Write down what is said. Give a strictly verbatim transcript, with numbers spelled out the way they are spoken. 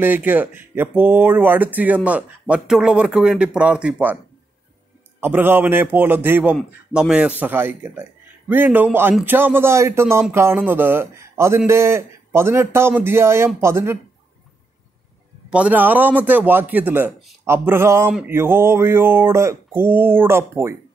എപ്പോഴും അടുത്ത് ചെന്ന് മറ്റുള്ളവർക്ക് വേണ്ടി പ്രാർത്ഥിപ്പാൻ അബ്രഹാമിനെ പോലെ ദൈവം നമ്മെ സഹായിക്കട്ടെ. വീണ്ടും അഞ്ചാമതായിട്ട് നാം കാണുന്നത് അതിന്റെ പതിനെട്ടാം അധ്യായം പതിനെട്ട് പതിനാറാമത്തെ വാക്യത്തിൽ അബ്രഹാം യഹോവയോട് കൂടെ പോയി.